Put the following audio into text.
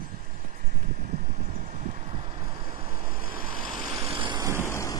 (no speech)